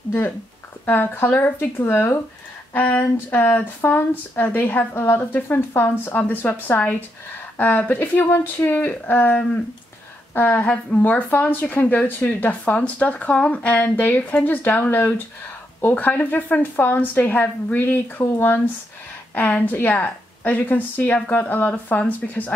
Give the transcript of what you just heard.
The color of the glow. And the fonts, they have a lot of different fonts on this website. But if you want to have more fonts, you can go to dafont.com, and there you can just download all kind of different fonts. They have really cool ones. And yeah, as you can see, I've got a lot of fonts because